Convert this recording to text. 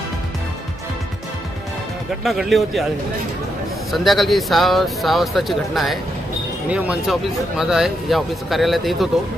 घटना घडली होती आज. संध्याकाळची 6 वाजताची घटना आहे. मी मनसे ऑफिस माझं आहे, या ऑफिस कार्यालयात येत होतो.